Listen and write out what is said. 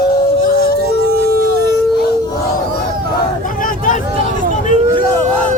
Bangladesh Jamaat Islami.